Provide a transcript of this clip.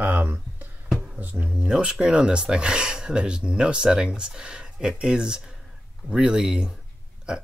There's no screen on this thing. There's no settings. It is really,